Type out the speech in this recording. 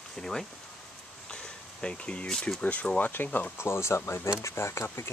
Anyway, thank you YouTubers for watching. I'll close up my bench back up again.